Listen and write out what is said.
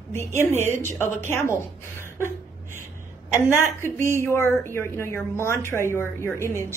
The image of a camel. And that could be your mantra, your image.